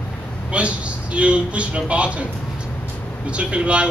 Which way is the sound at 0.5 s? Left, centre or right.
Right.